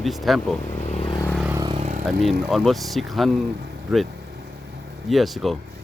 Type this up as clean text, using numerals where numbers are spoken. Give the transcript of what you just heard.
This temple, I mean, almost 600 years ago.